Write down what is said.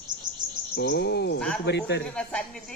ಓ. ನಾನು ಬರೀತಾರೆ. ಗುರುವಿನ ಸನ್ನಿಧಿ.